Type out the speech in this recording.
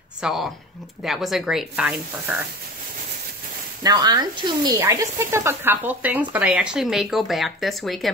So that was a great find for her. Now on to me. I just picked up a couple things, but I actually may go back this week and